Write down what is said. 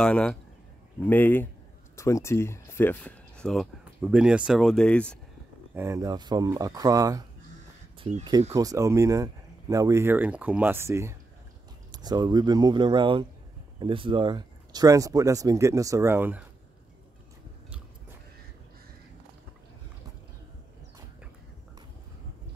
Ghana, May 25th. So we've been here several days, and from Accra to Cape Coast, Elmina. Now we're here in Kumasi. So we've been moving around, and this is our transport that's been getting us around.